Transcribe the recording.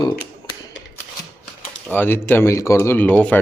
Aditya milk ಅವ್ರದ್ದು low fat.